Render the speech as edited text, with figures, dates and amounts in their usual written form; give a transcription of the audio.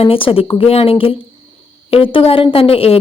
തന്നെ ചതിക്കുകയാണെങ്കിൽ? എഴുത്തുകാരൻ തന്റെ